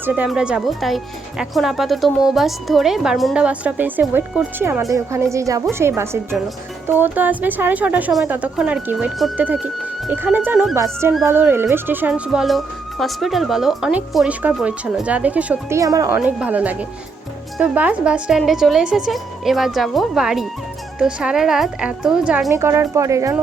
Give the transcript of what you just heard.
আমরা যাব, তাই এখন আপাতত মৌ বাস ধরে বারমুন্ডা বাস স্টপে এসে ওয়েট করছি আমাদের ওখানে যে যাব সেই বাসের জন্য। তো ও তো আসবে 6:30টার সময়, ততক্ষণ আর কি ওয়েট করতে থাকি। এখানে জানো বাস স্ট্যান্ড বলো, রেলওয়ে স্টেশনস বলো, হসপিটাল বলো, অনেক পরিষ্কার পরিচ্ছন্ন, যা দেখে সত্যিই আমার অনেক ভালো লাগে। তো বাস স্ট্যান্ডে চলে এসেছে, এবার যাব বাড়ি। তো সারা রাত এত জার্নি করার পরে জানো।